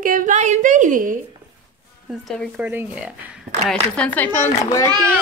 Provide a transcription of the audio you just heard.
Goodbye, baby. Is it still recording? Yeah. All right, so since my phone's working,